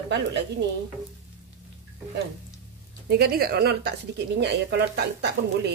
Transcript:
Balut lagi ni. Kan? Ni tadi Kak Noh letak sedikit minyak ya. Kalau tak letak pun boleh.